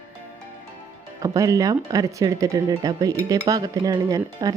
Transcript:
അപ്പോൾ എല്ലാം അരച്ചെടുത്തിട്ടുണ്ട് കേട്ടോ. അപ്പോൾ ഇതേ പാകത്തിനാണ് ഞാൻ.